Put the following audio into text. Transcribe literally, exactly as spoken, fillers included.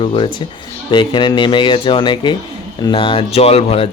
করেছে। তো এখানে নেমে গেছে অনেকেই না জল ভরার।